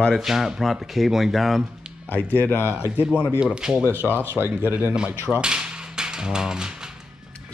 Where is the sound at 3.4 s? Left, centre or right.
Centre.